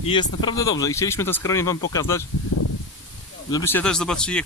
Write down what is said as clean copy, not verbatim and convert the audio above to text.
I jest naprawdę dobrze. I chcieliśmy to z Karolinem wam pokazać, żebyście też zobaczyli, jak